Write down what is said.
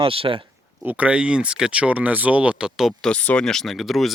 Наше українське чорне золото, тобто соняшник, друзі.